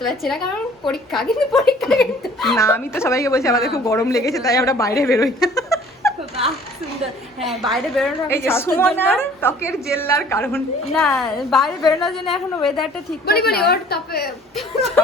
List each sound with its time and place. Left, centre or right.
0.9 s a woman's voice: centre
4.9 s a sound: centre
7.4 s a woman's voice: centre
13.2 s a woman's voice: left